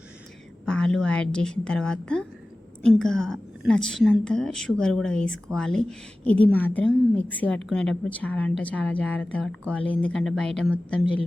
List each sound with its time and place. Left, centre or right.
0.6 s a woman's voice: centre
11.0 s speech: left